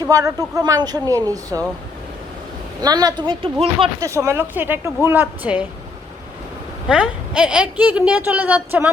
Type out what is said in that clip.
বড় টুকরো মাংস নিয়ে নিছো। না না, তুমি একটু ভুল করতেছো মেলক্সি, এটা একটু ভুল হচ্ছে। হ্যাঁ, এ কি নিয়ে চলে যাচ্ছে?